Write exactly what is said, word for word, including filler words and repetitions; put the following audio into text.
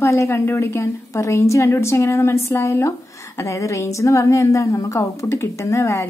അല്ലേ കണ്ടുപിടിക്കാൻ? അപ്പൊ റേഞ്ച് കണ്ടുപിടിച്ച് എങ്ങനെയാണെന്ന് മനസ്സിലായല്ലോ. അതായത് റേഞ്ച് എന്ന് പറഞ്ഞാൽ എന്താണ്? നമുക്ക് ഔട്ട്പുട്ട് കിട്ടുന്ന വാല്യൂ.